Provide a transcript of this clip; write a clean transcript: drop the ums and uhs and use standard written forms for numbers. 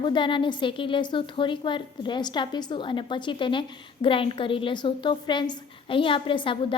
સાબુદાણાને શેકી લેશું, થોડીક વાર રેસ્ટ આપીશું અને પછી તેને ગ્રાઇન્ડ કરી લેશું. તો ફ્રેન્ડ્સ, અહીંયા આપણે સાબુદાણા.